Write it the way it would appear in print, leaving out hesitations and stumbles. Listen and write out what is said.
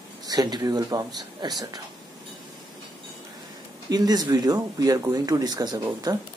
centrifugal pumps, etc. In this video, we are going to discuss about the